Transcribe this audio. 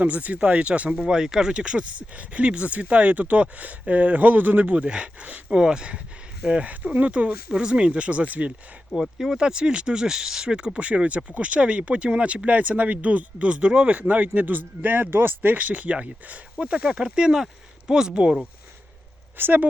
Там зацвітає часом буває. Кажуть, якщо хліб зацвітає, то голоду не буде. От. Ну, то розумієте, що за цвіль. От. І ота цвіль дуже швидко поширюється по кущеві, і потім вона чіпляється навіть до здорових, навіть не достигших ягід. От така картина по збору. Все.